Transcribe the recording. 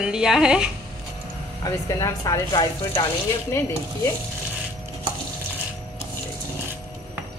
लिया है। अब इसके अंदर हम सारे ड्राई फ्रूट डालेंगे अपने। देखिए।